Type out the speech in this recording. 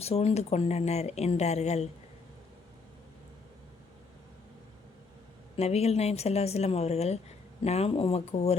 சூழ்ந்து கொண்டனர் என்றார்கள். நபிகள் நாயகம் ஸல்லல்லாஹு அலைஹி வஸல்லம் அவர்கள், நாம் உமக்கு ஒரு